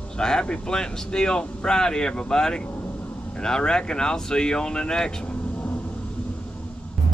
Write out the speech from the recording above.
So happy Flint and Steel Friday, everybody. And I reckon I'll see you on the next one.